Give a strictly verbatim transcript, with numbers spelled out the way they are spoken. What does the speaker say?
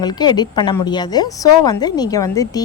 உங்களுக்கு எடிட் பண்ண முடியாது. ஸோ வந்து நீங்கள் வந்து டி.